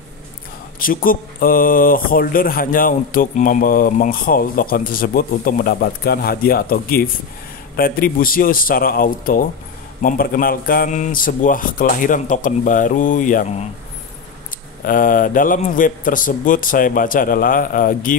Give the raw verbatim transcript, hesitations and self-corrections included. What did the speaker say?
Cukup uh, holder hanya untuk menghold token tersebut untuk mendapatkan hadiah atau gift, retribusi secara auto, memperkenalkan sebuah kelahiran token baru yang uh, dalam web tersebut saya baca adalah uh, gift.